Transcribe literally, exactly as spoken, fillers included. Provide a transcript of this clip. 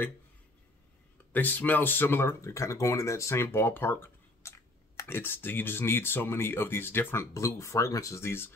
They smell similar. They're kind of going in that same ballpark. It's you just need so many of these different blue fragrances, these.